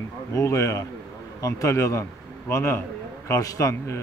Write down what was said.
Muğla'ya, Antalya'dan, Van'a, Kars'tan.